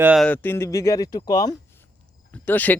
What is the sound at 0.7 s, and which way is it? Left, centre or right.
Speech, left.